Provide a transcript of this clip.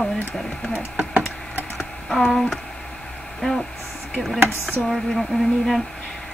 Oh, it is better. Okay. Now let's get rid of the sword. We don't really need it.